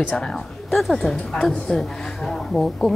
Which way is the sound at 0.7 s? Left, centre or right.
Centre.